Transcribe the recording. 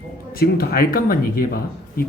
지금부터 R값만 얘기해봐. 이